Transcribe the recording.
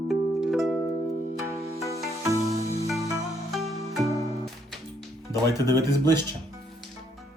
Давайте дивитись ближче.